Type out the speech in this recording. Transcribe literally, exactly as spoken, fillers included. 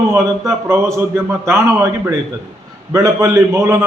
ಉತ್ತಮವಾದಂಥ ಪ್ರವಾಸೋದ್ಯಮ ತಾಣವಾಗಿ ಬೆಳೆಯುತ್ತದೆ. ಬೆಳಪಲ್ಲಿ ಮೌಲಾನಾ.